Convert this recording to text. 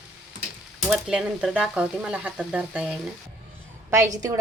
वतल्यानंतर दाखवते, मला हातात धरता येईना. पाहिजे तेवढं.